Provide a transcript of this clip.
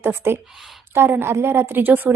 असते. कारण आदल्या रात्री जो सूर्य.